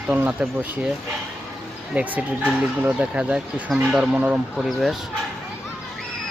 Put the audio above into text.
দোলনাতে বসিয়ে লেক সিটির বিল্ডিংগুলো দেখা যায়, কি সুন্দর মনোরম পরিবেশ।